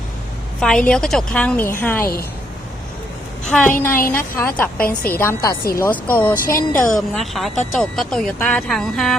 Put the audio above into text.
ไฟเลี้ยวกระจกข้างมีให้ ภายในนะคะจะเป็นสีดำตัดสี rose gold เช่นเดิมนะคะ กระจกก็โตโยต้าทั้ง 5